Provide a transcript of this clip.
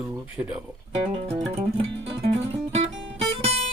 ဘူးဖြစ်တာပေါ့။